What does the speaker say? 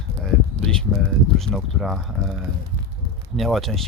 Byliśmy drużyną, która miała częściej